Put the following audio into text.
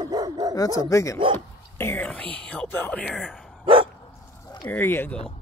That's a big one. Here, let me help out here. There you go.